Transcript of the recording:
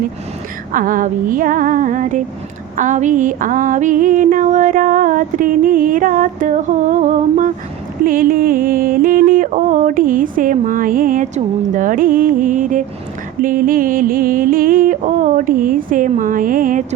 આવ્યા રે. આવી આવી નવરાત્રિની રાત હો માં, લીલી લીલી ઓઢી સે માએ ચૂંદડી રે, લીલી લીલી ઓઢી સે માએ.